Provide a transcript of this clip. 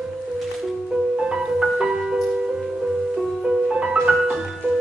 (no speech)